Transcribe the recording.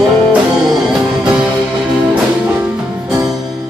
(no speech)